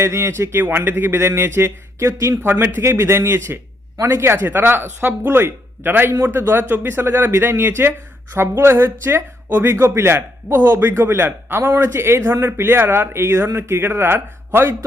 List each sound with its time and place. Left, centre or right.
0.0 s a man's voice: right
0.9 s a man's voice: right
2.0 s speech: right
2.4 s a man's voice: right